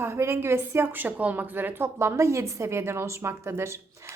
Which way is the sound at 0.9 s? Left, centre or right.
Right.